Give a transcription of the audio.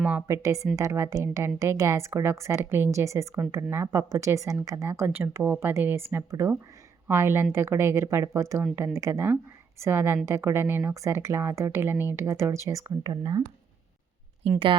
MOP పెట్టేసిన తర్వాత ఏంటంటే గ్యాస్ కూడా ఒకసారి క్లీన్ చేసేసుకుంటున్నా. పప్పు చేశాను కదా, కొంచెం పోపు అది వేసినప్పుడు ఆయిల్ అంతా కూడా ఎగిరి పడిపోతూ ఉంటుంది కదా. సో అదంతా కూడా నేను ఒకసారి క్లాత్ తోటి ఇలా నీట్గా తుడిచేసుకుంటున్నా. ఇంకా.